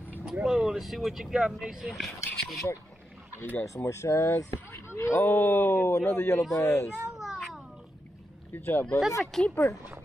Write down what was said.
Whoa, let's see what you got, Mason. We got some more shads. Oh, another yellow bass. Good job, buddy. That's a keeper.